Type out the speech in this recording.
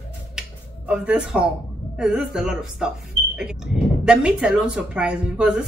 Of this haul, this is a lot of stuff. Okay. The meat alone surprised me because this